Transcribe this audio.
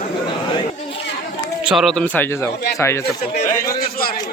সরো, তুমি সাইডে যাও, সাইডে চাপো।